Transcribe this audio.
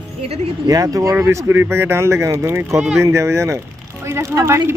এটা থেকে তুমি এত বড় বিস্কুটের প্যাকেট আনলে কেন তুমি? কতদিন যাবে জানো? ওই দেখো আবার।